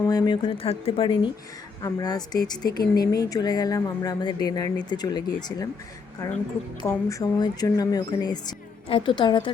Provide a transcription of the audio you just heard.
সময় আমি ওখানে থাকতে পারিনি। আমরা স্টেজ থেকে নেমেই চলে গেলাম, আমরা আমাদের ডিনার নিতে চলে গিয়েছিলাম, কারণ খুব কম সময়ের জন্য আমি ওখানে এসেছি। এত তাড়াতাড়ি।